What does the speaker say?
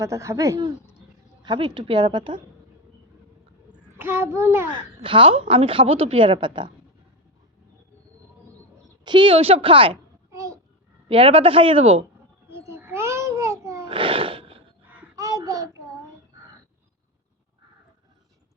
পাতা খাবে? খাবে একটু পেয়ারা পাতা? খাবো না। খাও, আমি খাবো তো পেয়ারা পাতা। ছি, ওইসব খায়? পেয়ারা পাতা খাইয়ে দেবো। এই দেখো, এই দেখো, এই দেখো।